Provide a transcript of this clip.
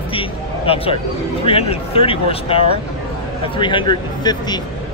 330 horsepower and 350